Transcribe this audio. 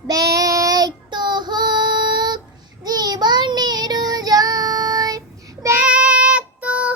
ব্যক্ত হোক জীবনের জয়, ব্যক্ত।